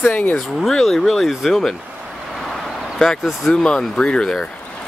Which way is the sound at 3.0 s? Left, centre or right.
Centre.